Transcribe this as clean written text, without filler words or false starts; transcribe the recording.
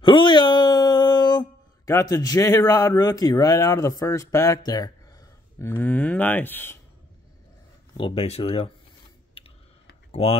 Julio! Got the J-Rod rookie right out of the first pack there. Nice. Little base Julio. Guan.